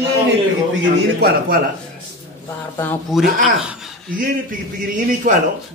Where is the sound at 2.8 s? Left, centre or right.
Centre.